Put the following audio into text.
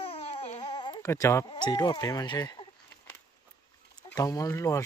Koj cov txiv duaj pem mas ntshe tau muab luaj.